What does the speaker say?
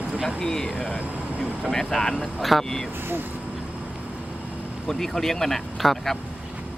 สุนัขที่อยู่แสมสาร ครับ มีผู้ คนที่เขาเลี้ยงมันนะครับ นะครับ